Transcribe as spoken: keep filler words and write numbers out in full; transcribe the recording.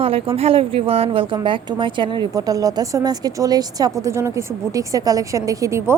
আলাইকুম, hello everyone, welcome back to my channel Reporter Lata. So আমি আজকে চলে এসেছি আপনাদের জন্য কিছু বুটিক্সের কালেকশন দেখিয়ে দিব।